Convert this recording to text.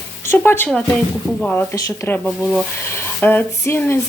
Що бачила, те і купувала, те, що треба було. Ціни.